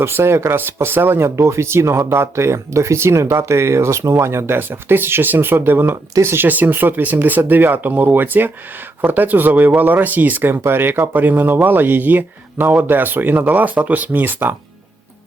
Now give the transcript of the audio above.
Все якраз поселення до офіційної дати заснування Одеси. В 1789 році фортецю завоювала Російська імперія, яка перейменувала її на Одесу і надала статус міста.